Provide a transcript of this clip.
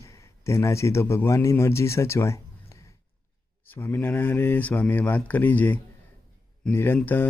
તેનાથી તો ભગવાનની મરજી સચવાય. સ્વામિનારાયણ સ્વામીએ વાત કરી જે નિરંતર.